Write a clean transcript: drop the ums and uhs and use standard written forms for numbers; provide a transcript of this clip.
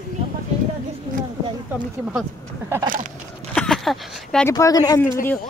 Guys, I'm probably gonna end the video.